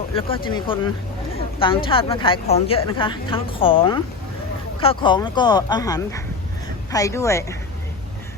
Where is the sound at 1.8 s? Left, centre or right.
Centre.